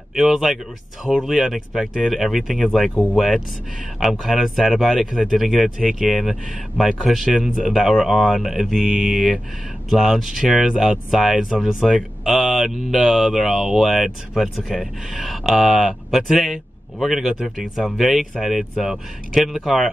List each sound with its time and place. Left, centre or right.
0.1 s speech: centre
2.9 s speech: left
3.2 s speech: centre
9.8 s speech: centre